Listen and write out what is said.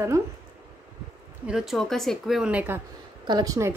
ఈరోజు చోకర్స్ ఎక్కువే ఉన్నాయి కలెక్షన్ అయితే.